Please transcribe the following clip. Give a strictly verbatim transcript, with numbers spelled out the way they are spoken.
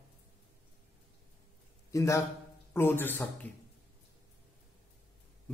in the closed circuit.